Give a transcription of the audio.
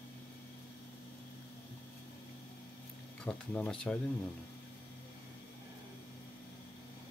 Katından açaydın ya onu.